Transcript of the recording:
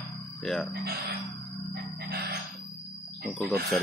Ya. Kultur.